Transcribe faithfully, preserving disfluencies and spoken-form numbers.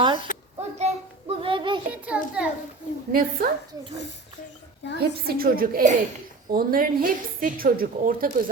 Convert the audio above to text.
O da bu bebek çocuk. Nasıl? Hepsi çocuk, evet. Onların hepsi çocuk. Ortak özellik.